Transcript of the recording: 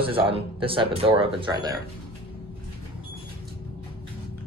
Is on this side, but the door opens right there.